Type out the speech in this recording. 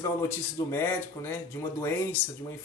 Uma notícia do médico, né, de uma doença, de uma